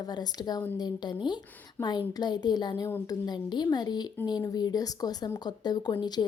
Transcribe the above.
వరస్ట్గా ఉందేంటని. మా ఇంట్లో అయితే ఇలానే ఉంటుందండి. మరి నేను వీడియోస్ కోసం కొత్తవి కొన్ని.